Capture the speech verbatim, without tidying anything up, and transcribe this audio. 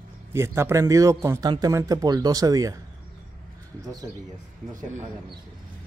Y está prendido constantemente por doce días. doce días, no se apaga, no sé.